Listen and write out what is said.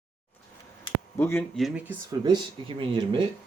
Bugün 22.05.2020.